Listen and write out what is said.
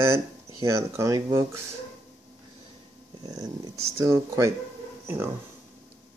Here are the comic books, and it's still quite, you know,